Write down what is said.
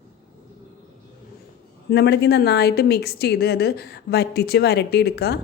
നമ്മളിത് നന്നായിട്ട് മിക്സ് ചെയ്ത് അത് വറ്റിച്ച് വരട്ടിയെടുക്കുക.